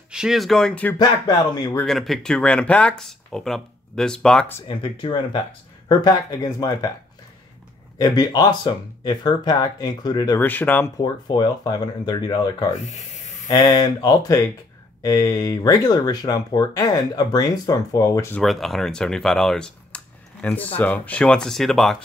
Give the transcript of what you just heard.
She is going to pack battle me. We're going to pick two random packs. Open up this box and pick two random packs. Her pack against my pack. It'd be awesome if her pack included a Rishadan Port foil, $530 card. And I'll take a regular Rishadan Port and a Brainstorm foil, which is worth $175. And so she wants to see the box.